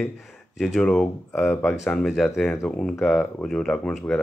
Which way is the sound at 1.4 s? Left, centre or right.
Centre.